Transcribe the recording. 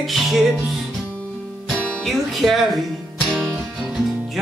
Ships you carry.